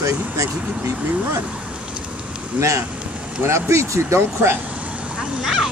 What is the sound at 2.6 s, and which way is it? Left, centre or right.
Speech, right.